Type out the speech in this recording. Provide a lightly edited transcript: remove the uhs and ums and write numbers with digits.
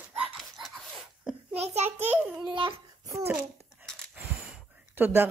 מחכים לפו. תודה.